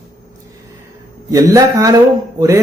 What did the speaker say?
എല്ലാ കാലവും ഒരേ